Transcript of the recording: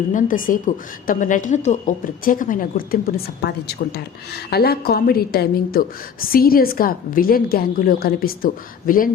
ఉన్నంతసేపు తమ నటనతో ఓ ప్రత్యేకమైన గుర్తింపును సంపాదించుకుంటారు. అలా కామెడీ టైమింగ్తో సీరియస్గా విలన్ గ్యాంగులో కనిపిస్తూ విలన్.